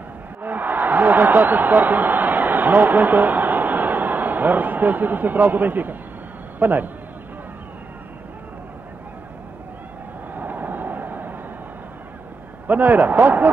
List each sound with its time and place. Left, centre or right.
0.4 s a sound: right
6.6 s speech: right
10.3 s vehicle: right
12.6 s speech: right